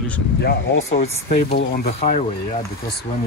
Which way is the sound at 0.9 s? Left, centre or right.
Left.